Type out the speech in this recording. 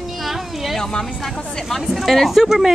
No, mommy's not gonna sit. Mommy's gonna And it's Superman.